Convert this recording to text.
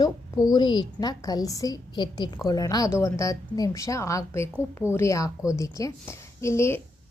ಪೂರಿ ಹಿಟ್ಟನ್ನ ಕಲಸಿ ಎತ್ತಿಟ್ಕೊಳ್ಳೋಣ. ಅದು ಒಂದು 10 ನಿಮಿಷ ಆಗಬೇಕು ಪೂರಿ ಹಾಕೋದಿಕ್ಕೆ. ಇಲ್ಲಿ.